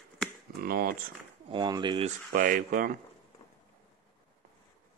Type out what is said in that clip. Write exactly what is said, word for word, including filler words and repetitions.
Not only with paper.